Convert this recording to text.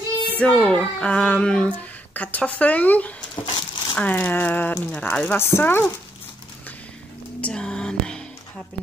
So, Kartoffeln, Mineralwasser. Dann haben